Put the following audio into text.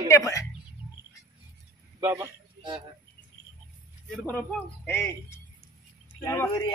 ಬಾಬಾ. ಏನ್ ಬರಪ್ಪ? ಏಯ್.